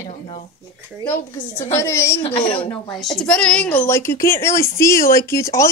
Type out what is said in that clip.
I don't know. No, because it's a better angle. I don't know why she's It's a better angle. Like, you can't really see you. Like, you all.